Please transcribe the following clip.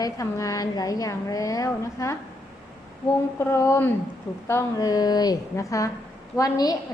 ได้ทำงานหลายอย่างแล้วนะคะ วงกลมถูกต้องเลยนะคะ วันนี้